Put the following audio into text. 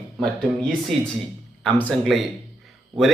மற்றும் ECG அம்சங்களை ஒரே